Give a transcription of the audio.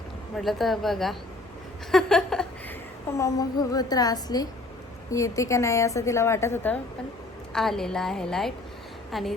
म्हटलं तर बघा, मम्मा खूप त्रासली, येते का नाही असं तिला वाटत होतं, पण आलेला आहे लाईट. आणि.